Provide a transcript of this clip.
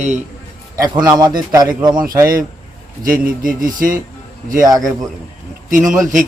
এই এখন আমাদের তারেক রহমান সাহেব যে নির্দেশ দিছে যে আগের তৃণমূল থেকে।